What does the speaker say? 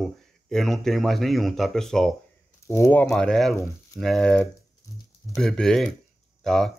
Eu não tenho mais nenhum, tá, pessoal? O amarelo, né, bebê, tá?